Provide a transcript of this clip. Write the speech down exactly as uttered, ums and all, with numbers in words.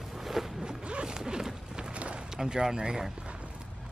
I'm drawing right here.